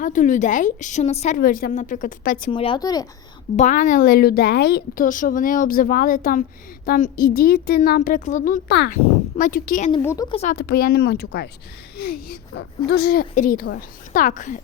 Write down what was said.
Багато людей, що на сервері, там, наприклад, в Pet Simulator банили людей, то що вони обзивали там і діти, наприклад, ну та, матюки я не буду казати, бо я не матюкаюсь. Ну, дуже рідко. Так.